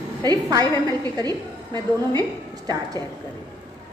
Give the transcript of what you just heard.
करीब 5 ml के करीब मैं दोनों में स्टार्च ऐड कर रही हूँ।